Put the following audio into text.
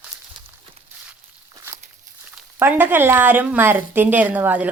പണ്ടൊക്കെ എല്ലാവരും മരത്തിന്റെ ആയിരുന്നു വാതിൽ.